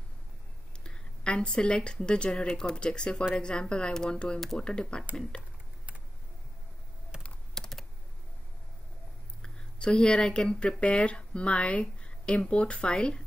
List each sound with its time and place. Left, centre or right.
0.8 s a sound: centre
1.9 s speech: centre
7.5 s computer keyboard: centre
9.4 s speech: centre